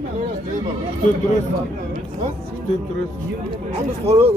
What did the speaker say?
Kutib turasiz. Kutib turasiz. Biz.